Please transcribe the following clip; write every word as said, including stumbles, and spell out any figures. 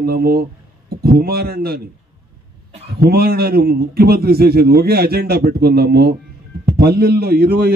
కుమారಣ್ಣని కుమారಣ್ಣని ముఖ్యమంత్రి చేసేది ఒకే అజెండా పెట్టుకుందాము. పల్లెల్లో ఇరవై.